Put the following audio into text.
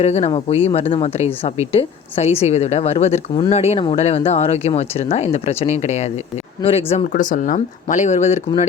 பிறகு நம்ம போய் மருந்து மாத்திரை சாப்பிட்டு சரி செய்வதை விட வருவதற்கு முன்னாடியே நம்ம உடலை வந்து ஆரோக்கியமாக வச்சுருந்தா எந்த பிரச்சனையும் கிடையாது. இன்னொரு எக்ஸாம்பிள் கூட சொல்லலாம். மழை வருவதற்கு முன்னாடி.